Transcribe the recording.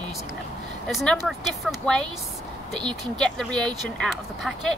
Using them. There's a number of different ways that you can get the reagent out of the packet.